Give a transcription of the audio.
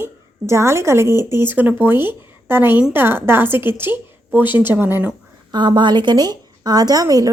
జాలి కలిగి తీసుకుని పోయి తన ఇంట దాసికిచ్చి పోషించమనెను. ఆ బాలికనే ఆజామీలుడు.